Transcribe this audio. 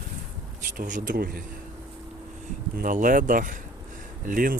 Чи то вже другий? На ледах, лінз.